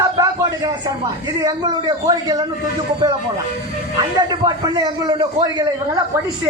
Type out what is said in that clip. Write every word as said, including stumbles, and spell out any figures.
Backward class இது எங்களுடைய கோரிக்கை இல்லைன்னு தூக்கி குப்பையில போடலாம். அந்த டிபார்ட்மெண்ட்ல எங்களுடைய கோரிக்கை. இவங்கெல்லாம் படிச்சு.